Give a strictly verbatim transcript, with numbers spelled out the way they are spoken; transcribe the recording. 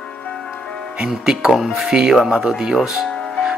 En ti confío, amado Dios.